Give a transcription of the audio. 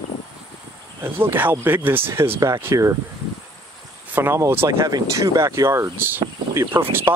And look how big this is back here. Phenomenal. It's like having two backyards. Be a perfect spot.